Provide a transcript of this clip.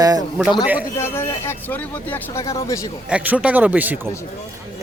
মোটামুটি 100 প্রতি 100 টাকারও বেশি কম। 100 টাকারও বেশি কম।